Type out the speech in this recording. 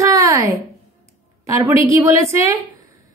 কোথায়? তারপরে কি বলেছে?